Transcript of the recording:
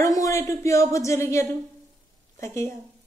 আৰু মোৰ এইটো প্ৰিয় ভোট জলকীয়াটো থাকেই আৰু।